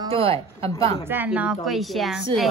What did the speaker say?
对，很棒，赞哦，桂香。是。